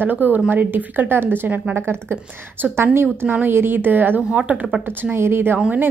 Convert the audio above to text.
அளவுக்கு ஒரு மாதிரி டிஃபிகல்ட்டாக இருந்துச்சு எனக்கு நடக்கிறதுக்கு. ஸோ தண்ணி ஊற்றினாலும் எரியுது, அதுவும் ஹாட் வாட்டர் பட்டுச்சுன்னா எரியுது. அவங்க என்ன